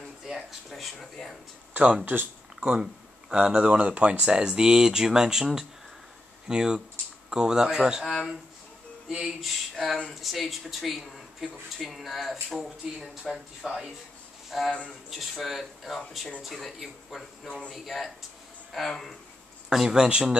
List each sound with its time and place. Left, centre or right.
0.3 s speech: centre
1.7 s speech: right
2.6 s speech: centre
9.4 s speech: centre
13.6 s speech: centre
14.5 s speech: centre
19.7 s speech: centre